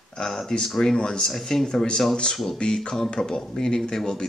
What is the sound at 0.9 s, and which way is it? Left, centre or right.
Speech, left.